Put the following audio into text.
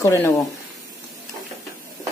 করে নেব।